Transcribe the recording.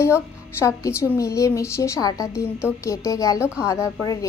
যাই হোক, সব কিছু মিলিয়ে মিশিয়ে সারাটা দিন তো কেটে গেল। খাওয়া দাওয়ার পরে।